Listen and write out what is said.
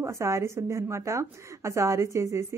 ఆ శారీస్ ఉండే అనమాట. ఆ శారీస్ చేసేసి.